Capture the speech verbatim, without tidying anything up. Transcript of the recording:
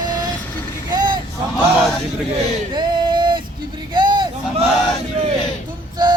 की brigade! Sambhaji brigade. देश की ब्रिगेड! तुमचं.